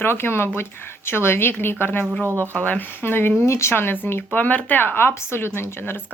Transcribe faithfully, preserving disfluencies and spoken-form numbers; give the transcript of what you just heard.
Років, мабуть, чоловік, лікар-невролог, але, ну, він нічого не зміг по М Р Т, абсолютно нічого не розказав.